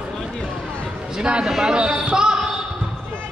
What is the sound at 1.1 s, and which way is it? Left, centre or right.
Speech, right.